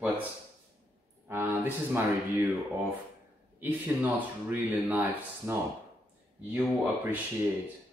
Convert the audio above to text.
But this is my review of, if you're not really knife snob, you appreciate.